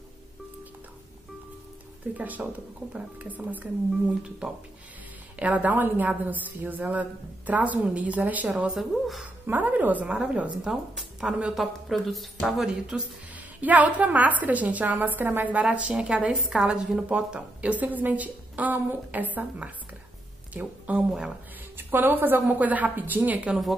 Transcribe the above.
Que top. Tem que achar outra pra comprar, porque essa máscara é muito top. Ela dá uma alinhada nos fios, ela traz um liso, ela é cheirosa, maravilhosa, maravilhosa. Então, tá no meu top produtos favoritos. E a outra máscara, gente, é uma máscara mais baratinha, que é a da Skala Divino Potão. Eu simplesmente amo essa máscara. Eu amo ela. Tipo, quando eu vou fazer alguma coisa rapidinha, que eu não vou